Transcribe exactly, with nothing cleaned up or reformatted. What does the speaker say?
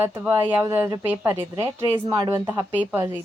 ಅಥವಾ ಯಾವುದಾದ್ರೂ ಪೇಪರ್ ಇದ್ದರೆ, ಟ್ರೇಸ್ ಮಾಡುವಂತಹ ಪೇಪರ್.